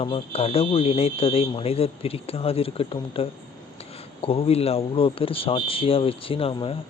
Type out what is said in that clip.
கடவுள் இணைத்ததை மனிதர் பிரிக்காதிருக்கட்டும்ட்டார். கோவிலில் அவ்வளோ பேர் சாட்சியாக வச்சு நாம்.